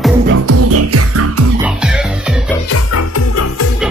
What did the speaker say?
(no speech)